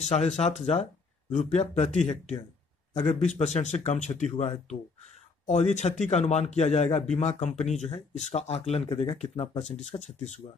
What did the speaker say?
7,500 रुपया प्रति हेक्टेयर अगर 20% से कम क्षति हुआ है तो। और ये क्षति का अनुमान किया जाएगा, बीमा कंपनी जो है इसका आकलन करेगा कितना परसेंट इसका क्षति हुआ।